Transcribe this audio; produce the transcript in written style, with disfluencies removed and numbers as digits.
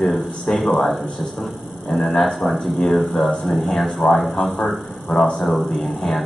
Stabilizer system, and then that's going to give some enhanced ride comfort, but also the enhanced